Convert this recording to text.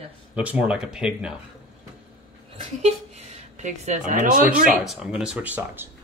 Looks more like a pig now. Pig says, I don't agree. I'm going to switch sides.